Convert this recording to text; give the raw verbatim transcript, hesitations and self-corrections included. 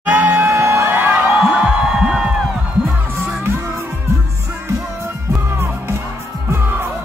When I say blue, you say what? Blue. Blue.